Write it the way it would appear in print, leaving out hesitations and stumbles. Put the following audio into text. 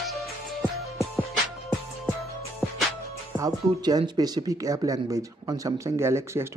How to change specific app language on Samsung Galaxy S.